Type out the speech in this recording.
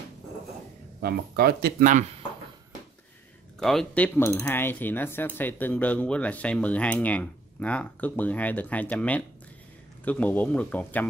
Và một cối tiếp 5. Cối tiếp 12 thì nó sẽ xây tương đương với là xây 12.000. Đó, cước 12 được 200m, cước 14 được 100.